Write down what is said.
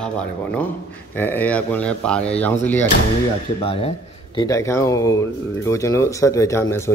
ပါတယ်ပေါ့နော်။အဲယာကွန်လည်းပါတယ်။ရောင်းစလေးက1400ဖြစ်ပါတယ်။ဒီတိုက်ခန်းကိုလိုချင်လို့ဆက်သွယ်ကြမယ်ဆို